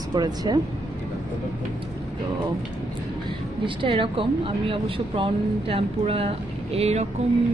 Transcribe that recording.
করেছে। তো ডিশটা এরকম। আমি অবশ্য প্রন টেম্পুরা এইরকম।